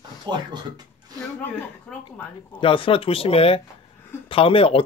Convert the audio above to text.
토할 것 같아. 그런 거 많이 커. 야, 슬아 조심해. 다음에.